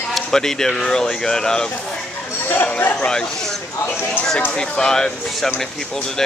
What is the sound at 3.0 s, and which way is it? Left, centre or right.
Speech, centre.